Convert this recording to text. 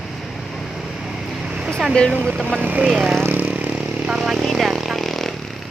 Aku sambil nunggu temenku ya. Ntar lagi datang.